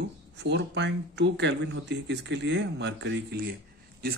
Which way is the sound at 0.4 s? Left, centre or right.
Right.